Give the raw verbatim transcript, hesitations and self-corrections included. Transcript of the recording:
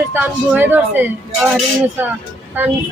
তান বয়ে ধরছে আর তান।